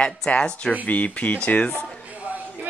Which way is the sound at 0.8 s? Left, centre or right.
Left.